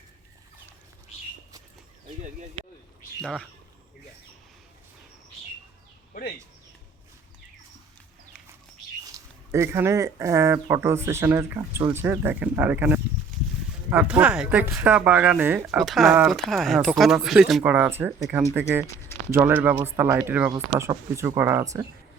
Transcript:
দাঁড়া। এখানে ফটো সেশনের কাজ চলছে দেখেন। আর এখানে আর প্রত্যেকটা বাগানে আপনার সোলার সিস্টেম করা আছে। এখান থেকে জলের ব্যবস্থা, লাইটের ব্যবস্থা সব কিছু করা আছে।